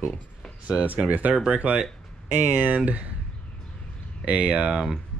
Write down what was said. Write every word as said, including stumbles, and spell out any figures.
Cool. So it's gonna be a third brake light and a um,